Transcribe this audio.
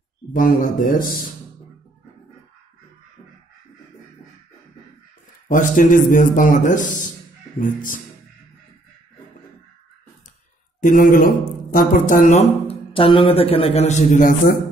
Bangladesh, West Indies vs Bangladesh match. 3 নং গেল। তারপর 4 নং, 4 নংয়ে দেখেন এখানে শিডিউল আছে।